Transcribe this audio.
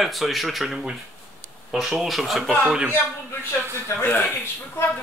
Еще что-нибудь. Пошелушимся, походим. Я буду сейчас это, Васильевич, выкладывай.